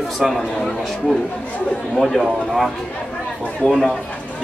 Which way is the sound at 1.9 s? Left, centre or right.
Centre.